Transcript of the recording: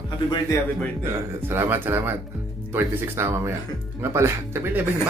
Happy birthday, happy birthday. Salamat, salamat. 26 na mamaya. Nga pala, 7-Eleven ba?